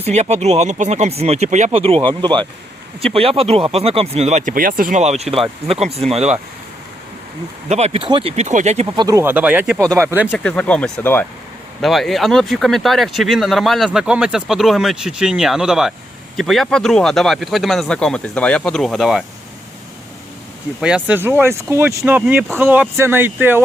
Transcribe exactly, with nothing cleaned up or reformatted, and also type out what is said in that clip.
Я подруга, ну познакомься зі мною, типу, я подруга, ну давай. Типу, я подруга, познакомься зі мною, давай, типу, я сижу на лавочці, давай, знакомься зі мною, давай. Давай, підходь, підходь, я типу подруга, давай, я типу, давай, подивимося, як ти знайомишся, давай. Давай, і, а ну напиши в коментарях, чи він нормально знайомиться з подругами, чи, чи ні, а ну давай. Типу, я подруга, давай, підходь до мене знайомитись, давай, я подруга, давай. Типу, я сижу, ой, скучно, мені б хлопця знайти.